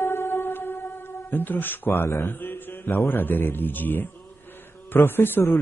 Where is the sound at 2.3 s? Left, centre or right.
Left.